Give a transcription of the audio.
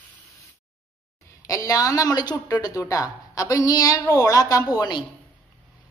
എല്ലാം നമ്മൾ ചുട്ടെടുത്തു കേട്ടാ. അപ്പൊ ഇനി ഞാൻ റോളാക്കാൻ പോവണേ.